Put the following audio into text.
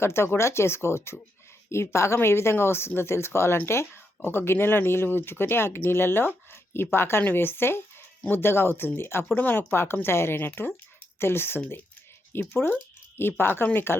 చక్కెరతో కూడా చేసుకోవచ్చు. ఈ పాకం ఏ విధంగా వస్తుందో తెలుసుకోవాలంటే ఒక గిన్నెలో నీళ్ళు ఉంచుకొని ఆ నీళ్ళల్లో ఈ పాకాన్ని వేస్తే ముద్దగా అవుతుంది. అప్పుడు మనకు పాకం తయారైనట్టు తెలుస్తుంది. ఇప్పుడు ఈ పాకంని.